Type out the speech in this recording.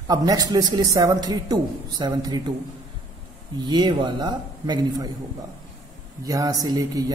अब next place के लिए 732 732 ये वाला मैग्नीफाई होगा, यहां से लेके।